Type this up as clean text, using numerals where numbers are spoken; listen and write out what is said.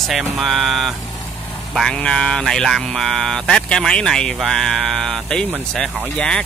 Xem bạn này làm test cái máy này và tí mình sẽ hỏi giá.